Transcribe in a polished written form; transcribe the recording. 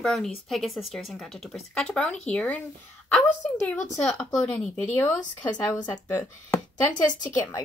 Bronies, Pegasisters, and Gacha Tubers. Gacha Brony here, and I wasn't able to upload any videos because I was at the dentist to get my